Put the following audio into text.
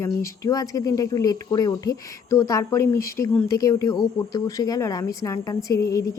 মিষ্টিও আজকের দিনটা একটু লেট করে ওঠে। তো তারপরে মিষ্টি ঘুম থেকে উঠে ও পড়তে বসে গেল, আর আমি স্নান টান সেরে এইদিকে।